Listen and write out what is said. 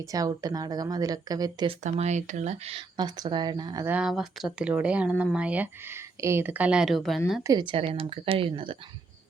ചവിട്ട് നാടകം, അതിലൊക്കെ വ്യത്യസ്തമായിട്ടുള്ള വസ്ത്രധാരണ. അത് ആ വസ്ത്രത്തിലൂടെയാണ് നമ്മയെ ഏത് കലാരൂപമെന്ന് തിരിച്ചറിയാൻ നമുക്ക് കഴിയുന്നത്.